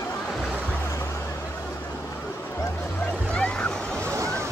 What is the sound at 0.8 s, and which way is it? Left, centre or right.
Music, left.